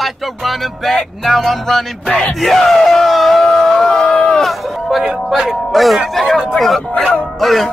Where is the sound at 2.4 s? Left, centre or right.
Centre; by 4.4 s left.